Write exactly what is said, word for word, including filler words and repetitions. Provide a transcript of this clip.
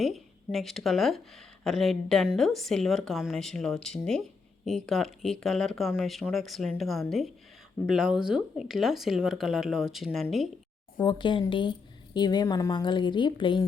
Next colour red and silver కాంబినేషన్లో వచ్చింది. ఈ క ఈ కలర్ కాంబినేషన్ కూడా ఎక్సలెంట్గా ఉంది. బ్లౌజు ఇట్లా సిల్వర్ కలర్లో వచ్చిందండి. ఓకే అండి, ఇవే మన మంగళగిరి ప్లెయిన్.